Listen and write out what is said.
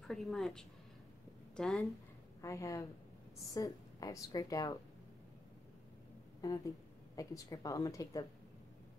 Pretty much done. I've scraped out, and I think I can scrape out. I'm going to take the